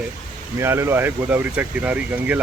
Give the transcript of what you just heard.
मी आलेलो आहे गोदावरीच्या किनारी गंगेला.